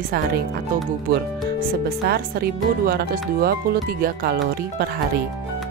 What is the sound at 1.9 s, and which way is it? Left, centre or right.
Speech, right.